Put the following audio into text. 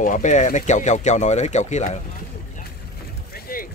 啊，尾按呢撬撬撬落來，撬起來。